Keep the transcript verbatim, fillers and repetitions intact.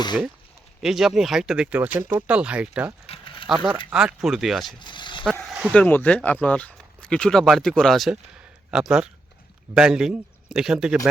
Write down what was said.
পড়বে। এই যে আপনি হাইটটা দেখতে পাচ্ছেন, টোটাল হাইটটা আপনার আট ফুট দেওয়া আছে। আট ফুটের মধ্যে আপনার কিছুটা বাড়তি করা আছে আপনার ব্যান্ডিং, এখান থেকে।